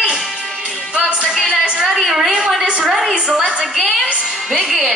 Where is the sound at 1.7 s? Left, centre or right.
Centre.